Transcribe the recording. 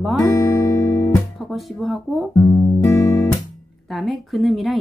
번 퍼거시브 하고 그 다음에 근음이랑.